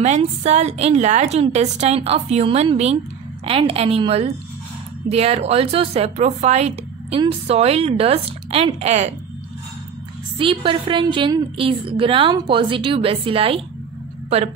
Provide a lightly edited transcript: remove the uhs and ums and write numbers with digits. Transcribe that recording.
Commensal in large intestine of human being and animal. They are also saprophyte in soil, dust and air. C. perfringens is gram-positive bacilli.